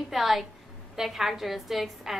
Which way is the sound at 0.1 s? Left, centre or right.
Centre.